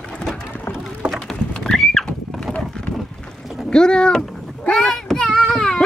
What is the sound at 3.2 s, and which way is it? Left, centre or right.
Boat, centre.